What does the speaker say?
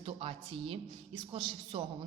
Ситуації, і скорше всього.